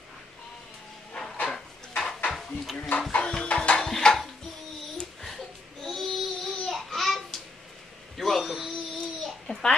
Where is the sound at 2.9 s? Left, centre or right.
Left.